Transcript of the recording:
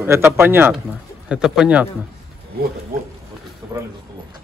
Это понятно. Это понятно. Вот, собрали за столом.